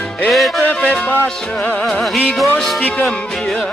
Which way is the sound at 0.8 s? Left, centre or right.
Left.